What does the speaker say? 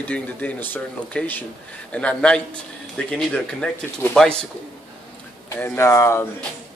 During the day in a certain location, and at night they can either connect it to a bicycle. And